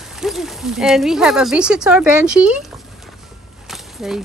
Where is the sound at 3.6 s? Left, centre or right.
Centre.